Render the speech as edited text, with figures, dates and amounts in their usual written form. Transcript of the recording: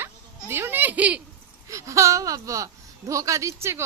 দিওনি? ও বাবা, ধোকা দিচ্ছে গো।